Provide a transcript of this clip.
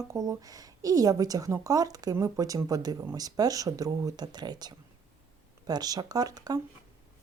І я витягну картки, і ми потім подивимось першу, другу та третю. Перша картка.